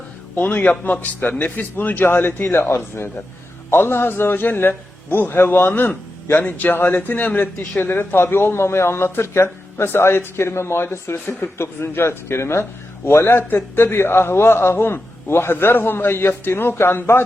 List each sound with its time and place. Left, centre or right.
0.3 s a man's voice: left
13.2 s a man's voice: left